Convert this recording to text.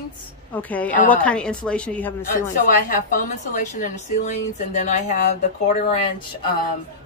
Okay, and what kind of insulation do you have in the ceilings? So I have foam insulation in the ceilings, and then I have the 1/4 inch.